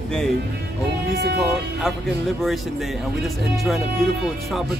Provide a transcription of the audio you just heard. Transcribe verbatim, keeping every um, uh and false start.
Day, or we used to call African Liberation Day, and we're just enjoying a beautiful tropical.